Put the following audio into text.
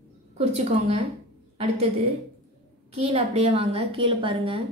குறிச்சிக்கோங்க. அடுத்தது கீழே அப்படியே வாங்க. கீழே பாருங்கள்.